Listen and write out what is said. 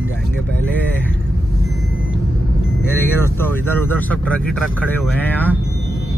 जाएंगे पहले। ये देखिए दोस्तों, इधर उधर सब ट्रक ही ट्रक खड़े हुए हैं यहाँ।